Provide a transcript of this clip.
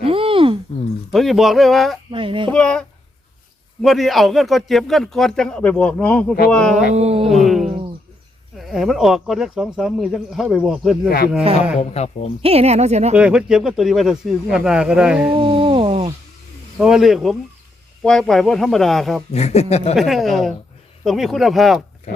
อืม ผมจะบอกเลยว่า ไม่แน่ เพราะว่างวดนี้เอาเงินก่อนเจ็บเงินก่อนจังเอาไปบอกเนาะเพราะว่า เออ เออมันออกก่อนสักสองสามมือจังให้ไปบอกเพื่อนจังสินะ ครับผมครับผม เฮ้แน่เนาะเสียเนาะ เออเพิ่นเจ็บก็ตัวนี้ไปถ้าซื้องวดหน้าก็ได้ โอ้ เพราะว่าเลขผมปล่อยไปบ่ธรรมดาครับ ต้องมีคุณภาพ